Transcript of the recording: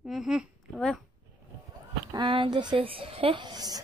Well, and this is Fisk.